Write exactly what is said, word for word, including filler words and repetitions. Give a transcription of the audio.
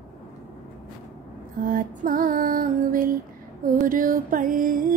ആത്മാവിൽ ഒരു പള്ളി.